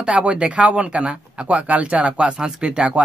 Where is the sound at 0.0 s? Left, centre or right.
Right.